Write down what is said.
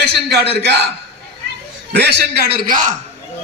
Ration card இருக்கா? Ration card இருக்கா?